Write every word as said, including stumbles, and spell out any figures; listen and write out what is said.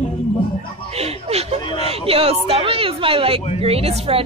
Yo, Stubba is my like greatest friend.